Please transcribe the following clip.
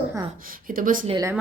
हां, इथं बसलेला आहे.